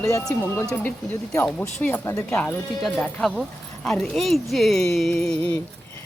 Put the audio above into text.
যাচ্ছি মঙ্গলচণ্ডীর পুজো দিতে, অবশ্যই আপনাদেরকে আরতিটা দেখাবো। আর এই যে।